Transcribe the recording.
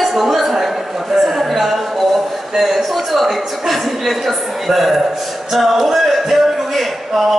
너무나 잘 알고 있는 것 같아요. 소고기랑 뭐, 네, 소주와 맥주까지 얘기를 해주셨습니다. 네. 자, 오늘 대한민국이